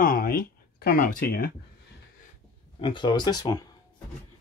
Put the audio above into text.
I come out here and close this one.